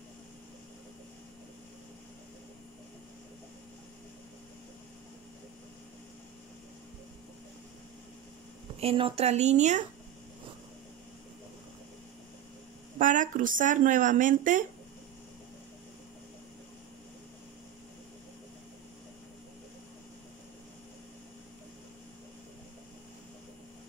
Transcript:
En otra línea para cruzar nuevamente.